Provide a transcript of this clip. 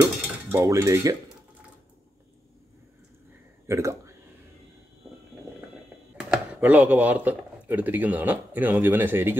ബൗളിലേക്ക് എടുക്കാം. വെള്ളമൊക്കെ വാർത്ത് എടുത്തിരിക്കുന്നതാണ്. ഇനി നമുക്ക് ഇവനെ ശരിക്കും